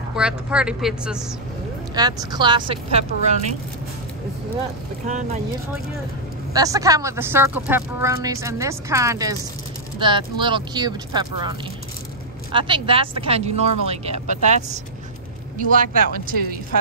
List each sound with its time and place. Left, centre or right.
0.1 s a woman's voice: centre
5.0 s speech: right
6.5 s speech: centre
12.5 s speech: centre
15.7 s speech: right